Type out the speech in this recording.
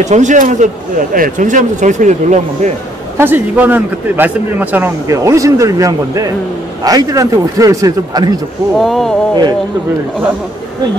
전시하면서 저희도 이제 놀라운 건데, 사실 이거는 그때 말씀드린 것처럼 이게 어르신들을 위한 건데 아이들한테 오히려 이제 좀 반응이 좋고, 예, 또 보여드릴까요?